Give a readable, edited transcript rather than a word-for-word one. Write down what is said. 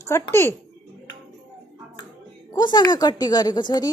कट्टी कोसँग कट्टी गरेको छोरी?